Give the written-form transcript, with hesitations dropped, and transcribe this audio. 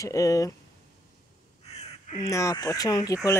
Na pociągi kolejowe.